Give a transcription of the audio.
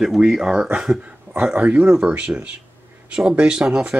that we are, our universe is. It's all based on how fast.